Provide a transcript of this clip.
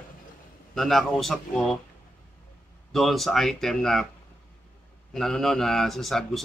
Na nakausap ko doon sa item na sinasabi ko.